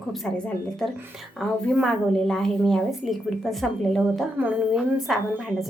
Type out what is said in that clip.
खूप सारे झालेले. तर विम मागवलेला आहे मी यावेळेस. लिक्विड पण संपलेलं होतं म्हणून विम साबण भांड्याचं.